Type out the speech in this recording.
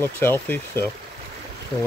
Looks healthy, so.